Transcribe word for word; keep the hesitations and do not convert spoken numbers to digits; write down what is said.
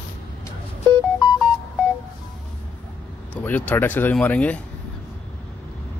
तो भाई third exercise मारेंगे।